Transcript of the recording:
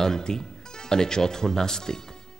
વેદાંતિ અને ચોથો નાસ્તિક.